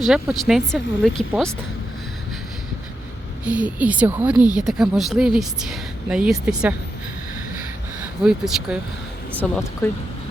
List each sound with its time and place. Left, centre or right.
0.0 s speech: centre
3.4 s speech: centre
8.2 s speech: centre